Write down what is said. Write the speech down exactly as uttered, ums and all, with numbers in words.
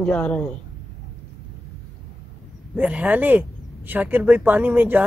जा रहे हैं। मेरे ख्याल है शाकिर भाई पानी में जा।